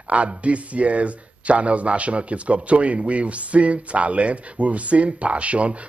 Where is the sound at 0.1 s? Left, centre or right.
Right.